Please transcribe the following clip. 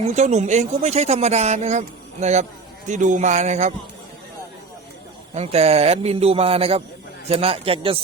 เจ้าหนุ่มเองก็ไม่ใช่ธรรมดานะครับ ที่ดูมานะครับ ตั้งแต่แอดมินดูมานะครับ ชนะแจ็คย